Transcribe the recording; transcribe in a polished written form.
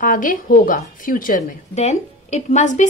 आगे होगा फ्यूचर में। Then it must be